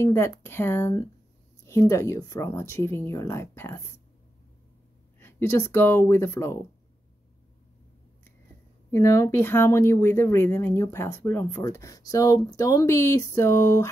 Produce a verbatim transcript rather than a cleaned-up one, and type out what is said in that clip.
That can hinder you from achieving your life path. You just go with the flow. You know, be harmony with the rhythm and your path will unfold. So don't be so